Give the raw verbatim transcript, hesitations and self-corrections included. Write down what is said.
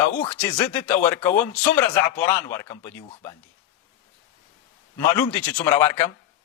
اوښ چې زه ده ته ورکوم، څومره زعفران ورکم په دې اوښ باندې؟ معلوم دی چې څومره ورکم.